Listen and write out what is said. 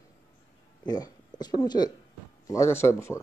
Yeah, that's pretty much it. Like I said before.